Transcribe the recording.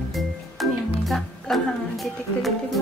ねえねがご飯あげてくれて。